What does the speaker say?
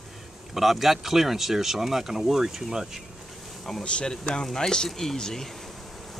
But I've got clearance there, so I'm not going to worry too much. I'm going to set it down nice and easy.